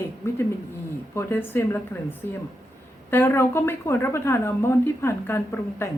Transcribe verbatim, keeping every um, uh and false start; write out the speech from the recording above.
วิตามินอี โพแทสเซียม และแคลเซียม แต่เราก็ไม่ควรรับประทานอัลมอนด์ที่ผ่านการปรุงแต่ง